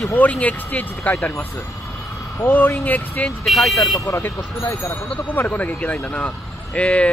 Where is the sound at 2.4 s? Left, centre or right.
Left.